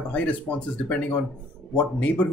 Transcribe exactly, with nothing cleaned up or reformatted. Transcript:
High responses depending on what neighborhood.